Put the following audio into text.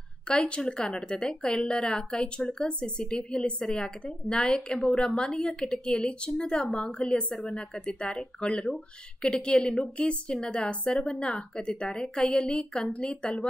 ಕೈಚಳಕ ನಡೆದಿದೆ. ಕಳ್ಳರ ಕೈಚಳಕ ಸಿಸಿಟಿವಿಯಲ್ಲಿ ಸೆರೆಯಾಗಿದೆ. ನಾಯಕ್ ಎಂಬುವರ ಮನೆಯ ಕಿಟಕಿಯಲ್ಲಿ ಚಿನ್ನದ ಮಾಂಗಲ್ಯ ಸರವನ್ನ ಕದ್ದಿದ್ದಾರೆ ಕಳ್ಳರು. ಕಿಟಕಿಯಲ್ಲಿ ನುಗ್ಗಿ ಚಿನ್ನದ ಸರವನ್ನ ಕದ್ದಿದ್ದಾರೆ. ಕೈಯಲ್ಲಿ ಕಂದ್ಲಿ, ತಲ್ವಾರ್.